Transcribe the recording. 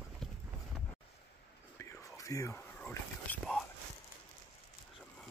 Beautiful view. I rode into a spot. There's a moon.